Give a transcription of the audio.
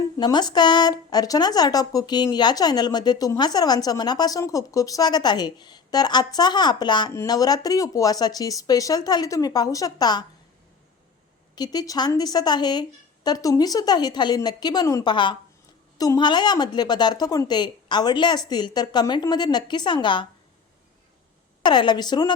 नमस्कार, अर्चना's art of cooking या चॅनलमध्ये तुम्हा सर्वांचं मनापासून खूप खूप स्वागत आहे. तर आजचा हा आपला नवरात्री उपवासाची स्पेशल थाली तुम्ही पाहू शकता, किती छान दिसत आहे. तर तुम्हीसुद्धा ही थाली नक्की बनवून पहा. तुम्हाला यामधले पदार्थ कोणते आवडले असतील तर कमेंटमध्ये नक्की सांगा. करायला विसरू नका.